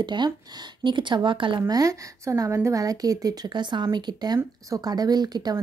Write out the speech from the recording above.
இன்றைக்கி செவ்வாய்க்கிழமை. ஸோ நான் வந்து விளக்கேற்றிட்டுருக்கேன் சாமிக்கிட்ட. ஸோ கடவுள்கிட்ட.